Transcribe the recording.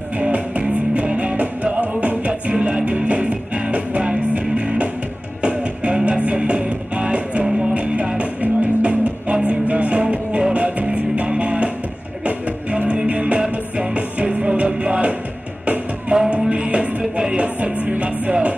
For me to get up, love will get you like a case of anthrax. And that's something I don't wanna catch. Hard to control what I do to my mind. Nothing and never some shit for the blind. Only yesterday I said to myself.